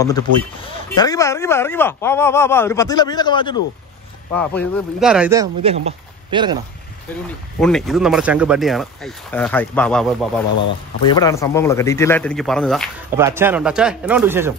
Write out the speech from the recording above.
വന്നിട്ട് പോയി. ഇറങ്ങി വാ, ഇറങ്ങി വാ, ഇറങ്ങി വാ, വാ വാ വാ വാ. ഒരു 10 കിലോ മീനൊക്കെ വാങ്ങിച്ചിട്ട് പോ. വാ. അപ്പോൾ ഇതാരാ? ഇദ്ദേഹം വാ. പേരെങ്ങനാ? ഉണ്ണി. ഇത് നമ്മുടെ ചങ്ക് ബണ്ടിയാണ്. ഹായ്, വാ വാ വാ വാ വാ വാ വാ. അപ്പോൾ എവിടെയാണ് സംഭവങ്ങളൊക്കെ ഡീറ്റെയിൽ ആയിട്ട് എനിക്ക് പറഞ്ഞതാ. അപ്പോൾ അച്ഛനുണ്ട്. അച്ഛാ, എന്നാണ്ട് വിശേഷം?